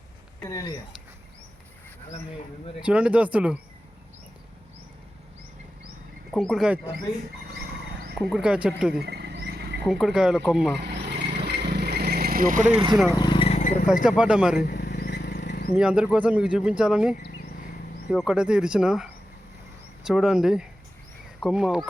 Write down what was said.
చూడండి దోస్తులు, కుంకుడుకాయ చెట్టు ఇది, కుంకుడుకాయల కొమ్మ. ఇది ఒక్కటే ఇరిచిన, కష్టపడ్డా మరి మీ అందరి కోసం మీకు చూపించాలని ఇది ఒక్కటైతే ఇరిచిన. చూడండి కొమ్మ.